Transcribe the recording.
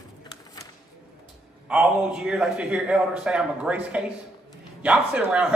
All those years I used to hear elders say I'm a grace case. Y'all sit around.